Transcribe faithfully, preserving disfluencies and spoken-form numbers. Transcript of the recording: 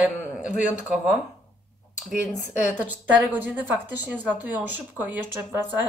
Wyjątkowo. Więc te cztery godziny faktycznie zlatują szybko i jeszcze wracając.